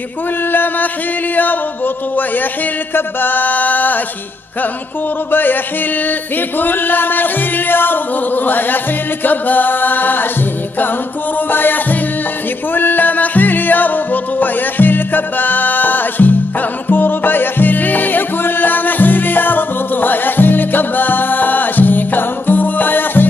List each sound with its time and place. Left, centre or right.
0.5 s music: left
2.9 s music: left
5.3 s music: left
6.6 s music: left
11.3 s music: left